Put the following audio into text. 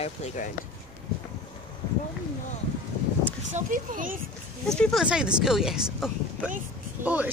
Playground. Probably not. Some people. There's people outside the school, yes. Oh, but, oh,